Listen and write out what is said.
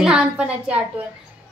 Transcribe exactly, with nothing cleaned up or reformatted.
लहानपणाची आठवण.